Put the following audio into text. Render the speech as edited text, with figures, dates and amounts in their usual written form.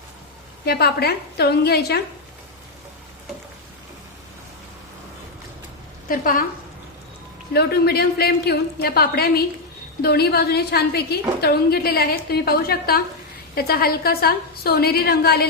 या पापड्या तळून घ्यायच्या. तर पहा, low to medium flame ठेवून या पापड्या मी दोन्ही बाजूने छानपैकी तळून घेतलेल्या आहेत. तुम्ही पाहू शकता, याचा हलकासा सोनेरी रंग आलेला.